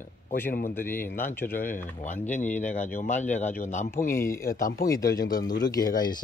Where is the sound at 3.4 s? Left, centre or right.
Centre.